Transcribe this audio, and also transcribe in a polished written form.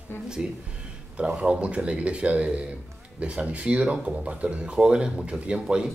¿Sí? Trabajamos mucho en la iglesia de San Isidro, como pastores de jóvenes, mucho tiempo ahí.